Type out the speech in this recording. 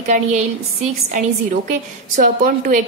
ठिकाणी येईल सिक्स आणि zero. Okay, so upon two.